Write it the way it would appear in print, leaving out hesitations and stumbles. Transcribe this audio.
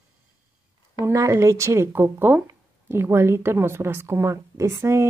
Una leche de coco, igualito, hermosuras, como ese.